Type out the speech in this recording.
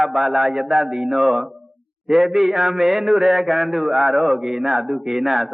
pālā yasassino. Tepi amhe anurakkhantu ārogyena sukhena.